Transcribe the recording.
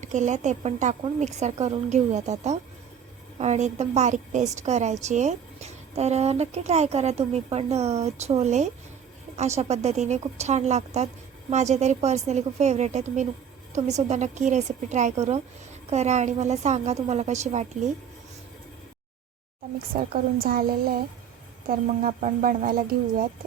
केलं ते पण टाकून मिक्सर करून घेऊयात आता आणि एकदम बारीक पेस्ट करायची आहे. तर नक्की ट्राय करा तुम्ही पण छोले अशा पद्धतीने, खूप छान लागतात. माझे तरी पर्सनली खूप फेवरेट आहे. तुम्हीसुद्धा नक्की रेसिपी ट्राय करा आणि मला सांगा तुम्हाला कशी वाटली. आता मिक्सर करून झालेलं आहे, तर मग आपण बनवायला घेऊयात.